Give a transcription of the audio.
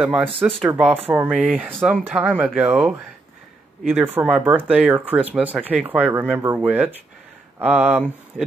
That my sister bought for me some time ago, either for my birthday or Christmas. I can't quite remember which. It